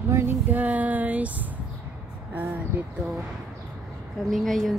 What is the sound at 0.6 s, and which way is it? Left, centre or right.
Female singing, centre.